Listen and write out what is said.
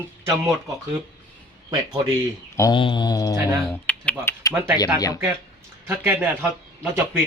จะหมดก็คือเป็ดพอดี อ๋อ ใช่นะใช่ป่ะมันแตกต่างกับแก๊สถ้าแก๊สเนี่ยเราจะปิด